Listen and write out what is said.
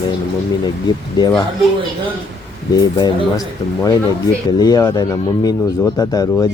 એની મમ્મીને ગિફ્ટ દેવા. બે ભાઈ મસ્ત મળીને ગિફ્ટ લઈ આવ્યા હતા. એના મમ્મીનું જોતા હતા રોજ.